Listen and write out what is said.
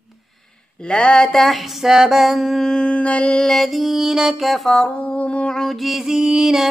لا تحسبن الذين كفروا معجزين.